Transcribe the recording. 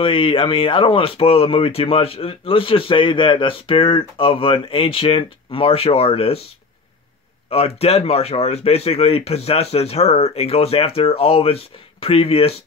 I mean, I don't want to spoil the movie too much. Let's just say that the spirit of an ancient martial artist, a dead martial artist, basically possesses her and goes after all of his previous